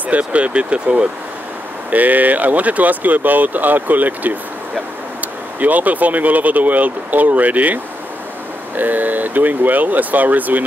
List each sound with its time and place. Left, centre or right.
0.1 s speech: right
1.9 s speech: right